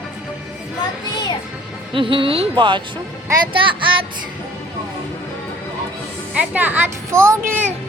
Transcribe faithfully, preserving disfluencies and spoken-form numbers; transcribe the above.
Смотри. Угу, бачу. Это от... Это от Фогель.